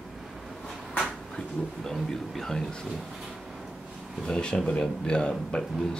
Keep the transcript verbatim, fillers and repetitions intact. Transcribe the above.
Quick look down behind also. They're very shy, but they are, they are bite wounds.